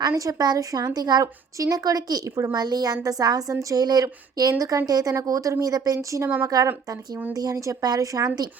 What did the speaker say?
అని చెప్పారు శాంతి గారు. చిన్న కొడుక్కి ఇప్పుడు మళ్ళీ అంత సాహసం చేయలేరు, ఎందుకంటే తన కూతురు మీద పెంచిన మమకారం తనకి ఉంది అని చెప్పారు శాంతి.